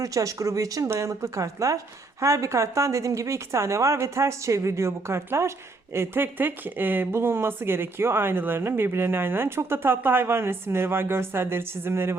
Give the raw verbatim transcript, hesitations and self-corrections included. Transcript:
Üç yaş grubu için dayanıklı kartlar. Her bir karttan dediğim gibi iki tane var ve ters çevriliyor bu kartlar. E, tek tek e, bulunması gerekiyor aynılarının, birbirlerine aynılarının. Çok da tatlı hayvan resimleri var, görselleri, çizimleri var.